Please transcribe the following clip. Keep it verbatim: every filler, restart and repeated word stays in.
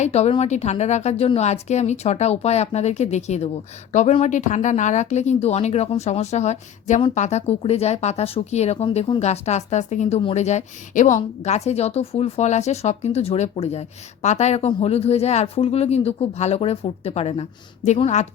তাই টবের মাটি ঠান্ডা রাখার জন্য আজকে আমি ছটা উপায় আপনাদেরকে দেখিয়ে দেবো। টবের মাটি ঠান্ডা না রাখলে কিন্তু অনেক রকম সমস্যা হয়, যেমন পাতা কুঁকড়ে যায়, পাতা শুকিয়ে এরকম দেখুন গাছটা আস্তে আস্তে কিন্তু মরে যায় এবং গাছে যত ফুল ফল আসে সব কিন্তু ঝরে পড়ে যায়, পাতা এরকম হলুদ হয়ে যায় আর ফুলগুলো কিন্তু খুব ভালো করে ফুটতে পারে না। দেখুন আধ।